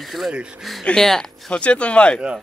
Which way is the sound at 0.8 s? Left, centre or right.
Centre.